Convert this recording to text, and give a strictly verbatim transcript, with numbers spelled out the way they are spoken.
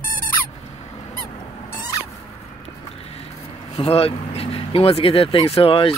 Look, he wants to get that thing so hard he's